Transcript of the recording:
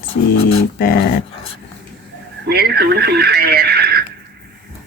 48 เน้น048